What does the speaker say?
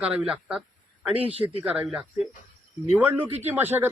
करावी लागतात आणि ही शेती करावी लागते. निवडणुकीची मशागत.